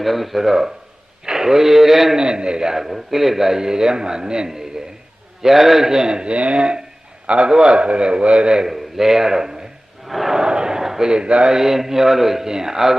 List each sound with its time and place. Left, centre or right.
0.0 s speech: centre
1.2 s a sound: centre
2.1 s a man's voice: right
2.7 s a man's voice: centre
5.4 s a man's voice: centre
5.9 s a man's voice: right
6.2 s a man's voice: right
8.6 s a man's voice: centre
10.1 s speech: centre
10.3 s a sound: right
11.1 s a man's voice: right
11.5 s a man's voice: centre
12.5 s a man's voice: centre